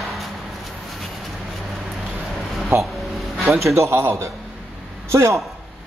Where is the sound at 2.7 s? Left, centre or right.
Right.